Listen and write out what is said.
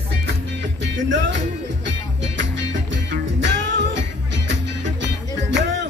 You know, no, no.